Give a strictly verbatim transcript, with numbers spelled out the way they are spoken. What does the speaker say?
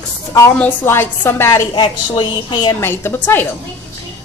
Almost like somebody actually handmade the potato.